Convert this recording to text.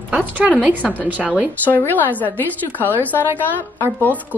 Let's try to make something, shall we? So I realized that these two colors that I got are both